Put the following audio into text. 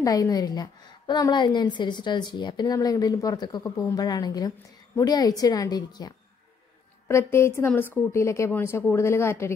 ഉണ്ടായിന്ന് വരില്ല. അപ്പോൾ നമ്മൾ അതിനനുസരിച്ചിട്ട് അത് ചെയ്യുക. പിന്നെ നമ്മൾ എങ്ങോട്ടെങ്കിലും പുറത്തേക്കൊക്കെ പോകുമ്പോഴാണെങ്കിലും മുടി അഴിച്ചിടാണ്ടിരിക്കുക. പ്രത്യേകിച്ച് നമ്മൾ സ്കൂട്ടിയിലൊക്കെ പോകണമെന്ന് വെച്ചാൽ കൂടുതൽ കാറ്റടിക്കും.